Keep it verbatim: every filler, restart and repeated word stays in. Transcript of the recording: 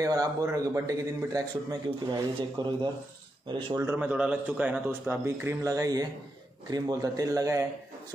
और आप बोल रहे हो कि बर्थडे के दिन भी ट्रैक सूट में, क्योंकि भाई ये चेक करो इधर मेरे शोल्डर में थोड़ा लग चुका है ना, तो उस पर अभी क्रीम लगाई है, क्रीम बोलता तेल लगाया है।